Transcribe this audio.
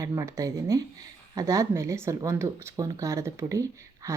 Add ಮಾಡ್ತಾಯಿದ್ದೀನಿ. ಅದಾದಮೇಲೆ ಸ್ವಲ್ಪ 1 ಸ್ಪೂನ್ ಖಾರದ ಪುಡಿ.